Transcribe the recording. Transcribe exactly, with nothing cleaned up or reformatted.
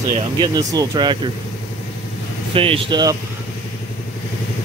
So yeah, I'm getting this little tractor finished up.